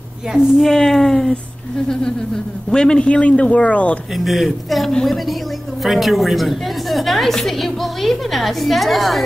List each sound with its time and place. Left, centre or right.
0.6 s a woman's voice: centre
2.7 s a man's voice: centre
4.2 s a woman's voice: centre